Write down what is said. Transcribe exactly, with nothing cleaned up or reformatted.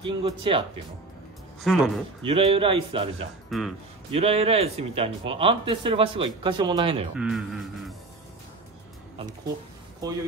キングチェアっていうの。そうなの？ゆらゆら椅子あるじゃん。うん。ゆらゆら椅子みたいにこの安定してる場所が一箇所もないのよ。うんうんうん。あのこうこういう。